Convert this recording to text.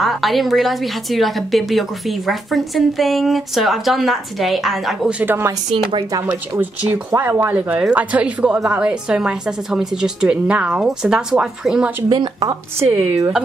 I didn't realise we had to do like a bibliography referencing thing. So I've done that today, and I've also done my scene breakdown, which was due quite a while ago. I totally forgot about it, so my assessor told me to just do it now. So that's what I've pretty much been up to. I've